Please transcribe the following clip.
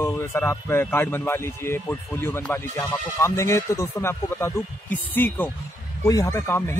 Sir आप card बनवा लीजिए, पोर्टफोलियो बनवा लीजिए, हम आपको काम देंगे। तो दोस्तों मैं आपको बता दूं, किसी को कोई यहाँ पे काम नहीं।